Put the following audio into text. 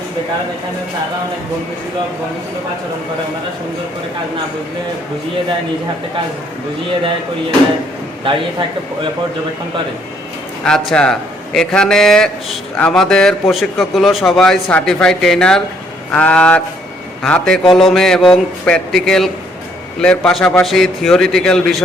কারণ এখানে তারা অনেক বন্ধুসুলভ আচরণ করে। ওনারা সুন্দর করে কাজ না বুঝলে বুঝিয়ে দেয়, নিজে হাতে কাজ বুঝিয়ে দেয়, করিয়ে দেয়, দাঁড়িয়ে থাকে, পর্যবেক্ষণ করে। আচ্ছা, এখানে আমাদের প্রশিক্ষকগুলো সবাই সার্টিফাইড ট্রেনার, আর হাতে কলমে এবং প্র্যাকটিক্যালের পাশাপাশি থিওরিটিক্যাল বিষয়।